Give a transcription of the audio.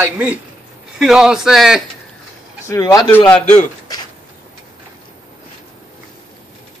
Like me. You know what I'm saying? Shoot, I do what I do.